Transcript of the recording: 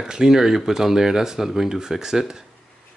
Cleaner you put on there, that's not going to fix it.